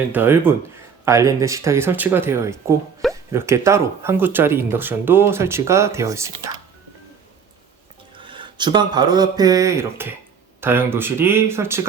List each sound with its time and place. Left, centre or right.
0.1 s speech: centre
8.2 s speech: centre